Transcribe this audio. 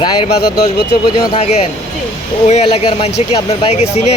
রায়ের বাজার 10 বছর পর্যন্ত থাকেন, ওই এলাকার মানুষ কি আপনার বাইকে চিনে?